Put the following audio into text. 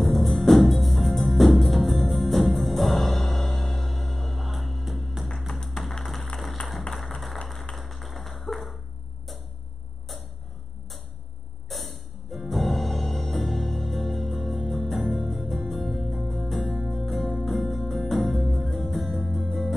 All right.